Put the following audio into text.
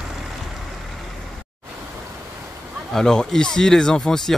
Alors ici, les enfants s'y